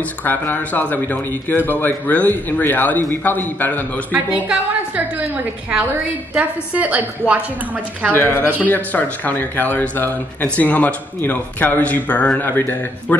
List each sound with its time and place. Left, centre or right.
0.2 s speech: left
4.9 s a woman's voice: right
8.1 s speech: left